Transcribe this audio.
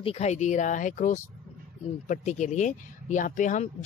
दिखाई दे रहा है क्रॉस पट्टी के लिए। यहाँ पे हम।